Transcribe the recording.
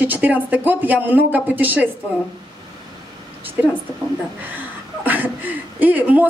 2014 год я много путешествую. 14, по-моему, да. И мозг.